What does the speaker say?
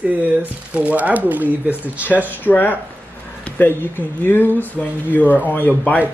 Is for what I believe is the chest strap that you can use when you're on your bike.